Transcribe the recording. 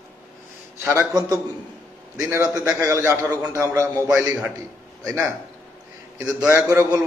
সারাক্ষণ তো দিনে রাতে দেখা গেল যে 18 ঘন্টা আমরা মোবাইলই ঘাঁটি, তাই না? কিন্তু দয়া করে বলবো।